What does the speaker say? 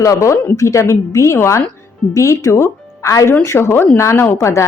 লবণ, vitamin B1, B2, iron সহ নানা উপাদান।